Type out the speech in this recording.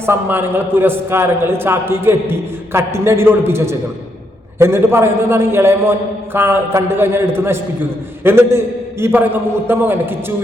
സമ്മാനങ്ങൾ, പുരസ്കാരങ്ങൾ ചാക്കി കെട്ടി കട്ടിന്റെ അടിയിൽ ഒളിപ്പിച്ച് വെച്ചേക്കണം. എന്നിട്ട് പറയുന്നത് എന്താണ്? ഇളയമോൻ കണ്ടു കഴിഞ്ഞാൽ എടുത്ത് നശിപ്പിക്കുന്നു. എന്നിട്ട് ഈ പറയുന്ന മൂത്ത മകൻ കിച്ചു.